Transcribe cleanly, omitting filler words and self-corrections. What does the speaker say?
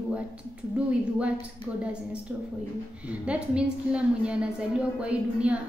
To do with what God has in store for you. That means kila mwenye anazaliwa kwa hii dunia.